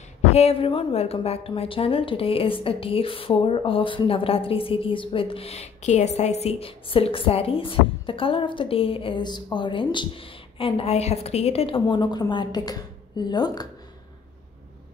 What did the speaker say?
Hey everyone, welcome back to my channel. Today is a day 4 of Navratri series with KSIC silk sarees. The color of the day is orange and I have created a monochromatic look.